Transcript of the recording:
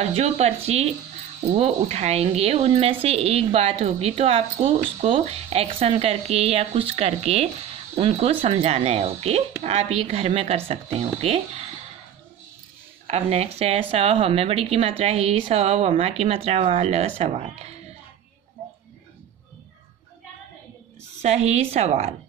अब जो पर्ची वो उठाएंगे उनमें से एक बात होगी तो आपको उसको एक्शन करके या कुछ करके उनको समझाना है। ओके, आप ये घर में कर सकते हैं। ओके, अब नेक्स्ट है स ह में बड़ी की मात्रा ही, स वमा की मात्रा वाल सवाल, सही सवाल।